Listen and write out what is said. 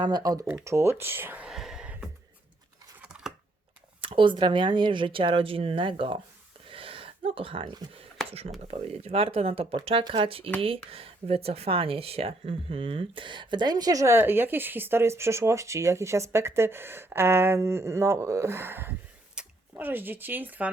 Od uczuć. Uzdrawianie życia rodzinnego. No kochani, cóż mogę powiedzieć? Warto na to poczekać i wycofanie się. Wydaje mi się, że jakieś historie z przeszłości, jakieś aspekty, no, może z dzieciństwa.